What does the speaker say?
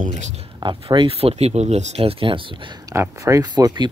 homeless. I pray for the people that has cancer. I pray for people.